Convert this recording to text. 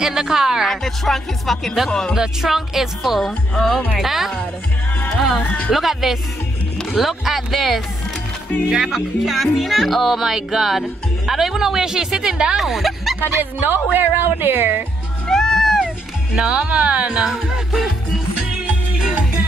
In the car. And the trunk is fucking full. The trunk is full. Oh my God. Oh. Look at this. Look at this. Driver can't see now? Oh my God. I don't even know where she's sitting down. Because there's nowhere out there. No, man.